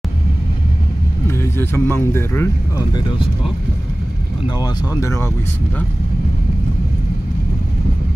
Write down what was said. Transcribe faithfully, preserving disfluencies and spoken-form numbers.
네, 이제 전망대를 어, 내려서 나와서 내려가고 있습니다.